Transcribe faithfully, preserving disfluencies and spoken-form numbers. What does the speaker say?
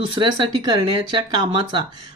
दुसऱ्यासाठी करण्याच्या कामाचा.